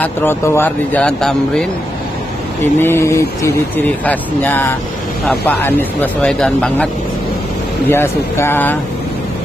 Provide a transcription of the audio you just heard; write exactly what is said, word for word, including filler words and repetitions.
Trotoar di Jalan Thamrin ini ciri-ciri khasnya Pak Anies Baswedan banget. Dia suka.